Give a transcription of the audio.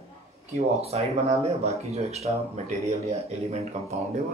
कि वो ऑक्साइड बना ले और बाकी जो एक्स्ट्रा मटेरियल या एलिमेंट कंपाउंड है वो।